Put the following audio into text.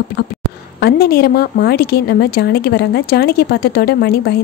அந்த நேரமாக மாடிக்கு நம்ம ஜானகி வராங்க. ஜானகியை பார்த்ததோட மணி பயந்து.